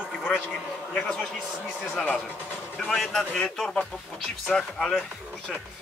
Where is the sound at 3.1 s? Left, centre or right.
Centre.